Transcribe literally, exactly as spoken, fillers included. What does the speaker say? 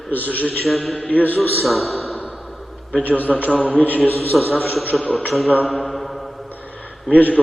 Z życiem Jezusa. Będzie oznaczało mieć Jezusa zawsze przed oczyma, mieć Go.